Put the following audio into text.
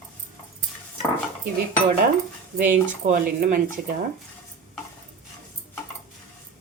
ఇవి కూడా వేయించుకోవాలండి మంచిగా.